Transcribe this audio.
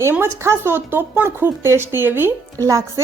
એમ જ ખાશો તો પણ ખૂબ ટેસ્ટી એવી લાગશે.